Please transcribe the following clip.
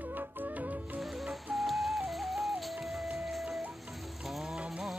(no speech)